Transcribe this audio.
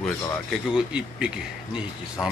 植えたら結局1匹、2匹、3